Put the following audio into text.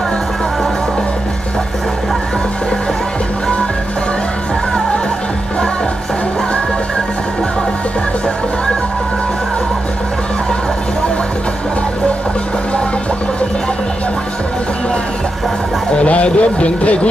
哦，来两边退开。